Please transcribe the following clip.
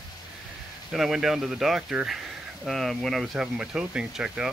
Then I went down to the doctor when I was having my toe thing checked out.